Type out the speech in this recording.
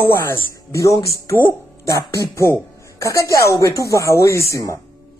Powers belongs to the people. Kakati awo bwe tuvaawo, Isima.